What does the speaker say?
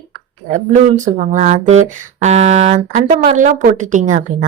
ப்ளூன்னு சொல்லுவாங்களா அது, அந்த மாதிரிலாம் போட்டுட்டீங்க அப்படின்னா.